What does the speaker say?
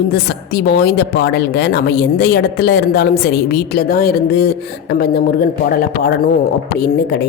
இந்த சக்தி வாய்ந்த பாடலுங்க. நம்ம எந்த இடத்துல இருந்தாலும் சரி, வீட்டில் தான் இருந்து நம்ம இந்த முருகன் பாடலை பாடணும் அப்படின்னு கிடையாது.